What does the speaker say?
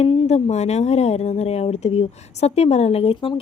എന്ത് മനോഹരമായിരുന്നെന്നറിയാം അവിടുത്തെ വ്യൂ. സത്യം പറയാനല്ല ഗൈസ്, നമുക്ക്.